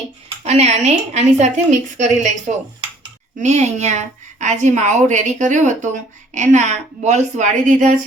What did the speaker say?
અને આને આની સાથે મિક્સ કરી લઈશું. મેં અહીંયા આ જે માવો રેડી કર્યો હતો એના બોલ્સ વાળી દીધા છે.